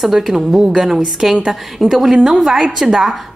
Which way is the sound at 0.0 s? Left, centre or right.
Centre.